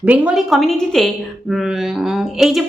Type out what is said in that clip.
Bengali কমিউনিটিতে এই যে।